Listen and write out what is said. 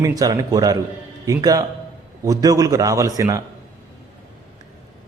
నియమించాలని కోరారు. ఇంకా ఉద్యోగులకు రావాల్సిన.